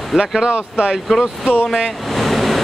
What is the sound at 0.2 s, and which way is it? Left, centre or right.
Speech, centre.